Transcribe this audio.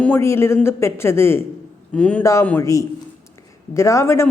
மொழியிலிருந்து பெற்றது? முண்டா மொழி. திராவிட.